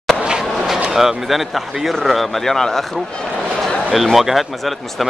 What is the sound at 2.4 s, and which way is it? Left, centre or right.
Speech, centre.